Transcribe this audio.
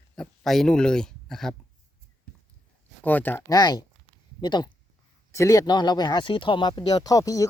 ไปนู่นเลยนะครับ ก็จะง่าย ไม่ต้อง ซีเรียสเนาะเราไปหาซื้อท่อมาเป็นเดียวท่อ PE.